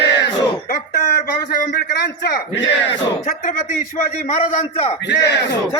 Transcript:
Doctor Babasaheb आंबेडकरांचा, छत्रपती शिवाजी महाराजांचा.